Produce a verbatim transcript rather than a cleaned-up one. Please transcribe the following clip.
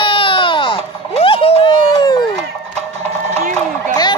Woohoo! Get